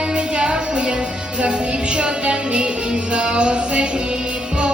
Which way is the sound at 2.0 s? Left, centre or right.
Right.